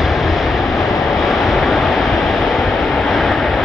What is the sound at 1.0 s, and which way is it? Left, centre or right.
Waves, centre.